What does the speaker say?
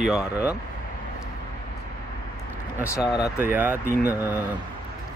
Interioară. Așa arată ea din